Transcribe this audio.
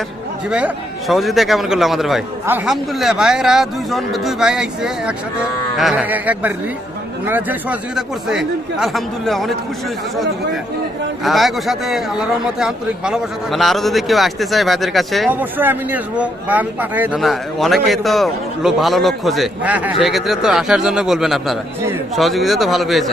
জি ভাই। সহযোগিতা কেমন করলো আমাদের ভাই? আলহামদুলিল্লাহ, ভাইয়েরা দুইজন দুই ভাই আইছে একসাথে। হ্যাঁ। একবারই ওনারা যে সহযোগিতা করছে, আলহামদুলিল্লাহ অনেক খুশি হয়েছে সহযোগিতা। ভাইয়ের সাথে আল্লাহর রহমতে আন্তরিক ভালোবাসা থাকবে। মানে আরো যদি কেউ আসতে চায় ভাইদের কাছে? অবশ্যই আমি নিয়ে আসবো বা আমি পাঠিয়ে দেবো। না না, অনেকেই তো লোক ভালো লোক খোঁজে, সেক্ষেত্রে তো আসার জন্য বলবেন আপনারা। সহযোগিতা তো ভালো পেয়েছেন।